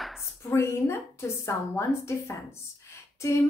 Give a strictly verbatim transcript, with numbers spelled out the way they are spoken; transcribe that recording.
Spring to someone's defense. To